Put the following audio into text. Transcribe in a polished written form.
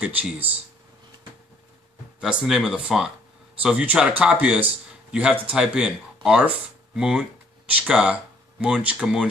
Cheese. That's the name of the font. So if you try to copy us, you have to type in Arf Munchka Munchka.